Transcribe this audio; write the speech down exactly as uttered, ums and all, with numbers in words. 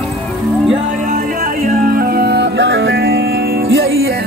Yeah, yeah, yeah, yeah. Yeah, yeah.